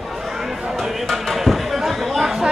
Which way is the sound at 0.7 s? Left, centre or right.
Centre.